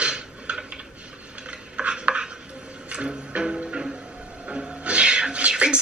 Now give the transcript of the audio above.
You can.